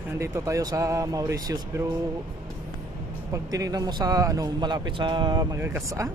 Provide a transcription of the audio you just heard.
Nandito tayo sa Mauritius, pero pag tinignan mo sa ano, malapit sa Madagascar.